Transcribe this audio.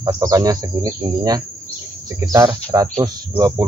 Patokannya segini tingginya sekitar 120